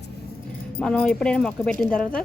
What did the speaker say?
మనం ఎప్పుడైనా మొక్క పెట్టిన తర్వాత.